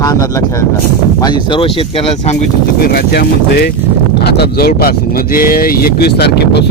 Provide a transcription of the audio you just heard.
अंदाज लक्षात घ्यायचा. माझी सर्व शेतकऱ्याला सांगू इच्छितो की राज्यामध्ये आता जवळपास म्हणजे 21 तारखेपासून.